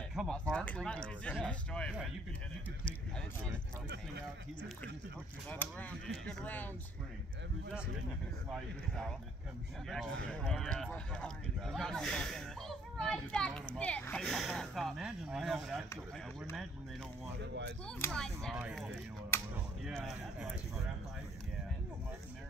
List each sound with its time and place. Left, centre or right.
0.1 s speech: centre
5.5 s speech: centre
10.4 s speech: centre
17.4 s speech: right
17.8 s speech: centre